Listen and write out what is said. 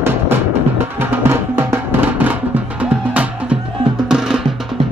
(no speech)